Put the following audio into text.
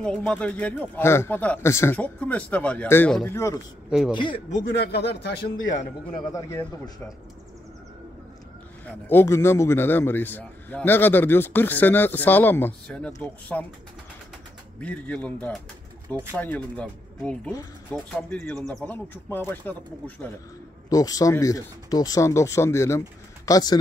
Olmadığı yer yok. Avrupa'da çok kümeste var yani. Eyvallah. Onu biliyoruz. Eyvallah. Ki bugüne kadar taşındı yani. Bugüne kadar geldi kuşlar. Yani O günden bugüne değil mi reis? Ya. Ne kadar diyoruz? 40 sene sağlam mı? Sene 91 yılında, 90 yılında buldu. 91 yılında falan uçurtmaya başladık bu kuşları. 91, Herkes. 90 90 diyelim. Kaç sene?